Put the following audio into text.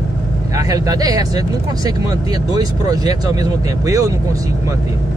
A realidade é essa, a gente não consegue manter dois projetos ao mesmo tempo. Eu não consigo manter.